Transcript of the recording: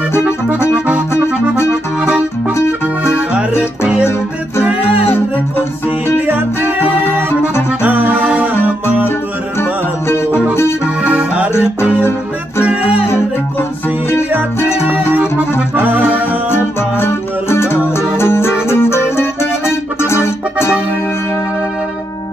Arrepiéntete, reconcíliate, ama a tu hermano. Arrepiéntete, reconcíliate, ama a tu hermano.